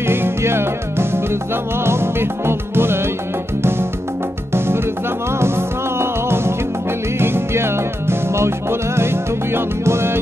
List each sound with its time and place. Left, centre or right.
0.0 s music: right
4.6 s music: right